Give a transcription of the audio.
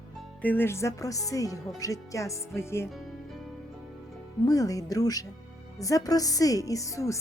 Ти лиш запроси Його в життя своє. Милий друже, запроси Ісуса.